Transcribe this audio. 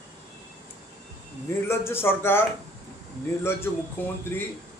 নির্লজ্জ সরকার, নির্লজ্জ মুখ্যমন্ত্রী।